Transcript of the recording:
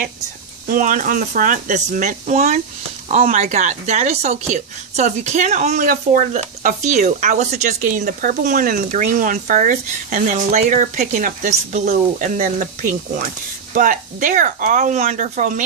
One on the front, this mint one. Oh my god, that is so cute. So if you can only afford a few, I would suggest getting the purple one and the green one first, and then later picking up this blue and then the pink one. But they're all wonderful.